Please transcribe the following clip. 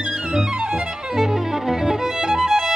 (no speech)